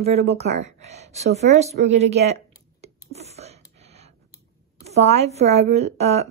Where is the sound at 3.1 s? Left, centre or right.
Right.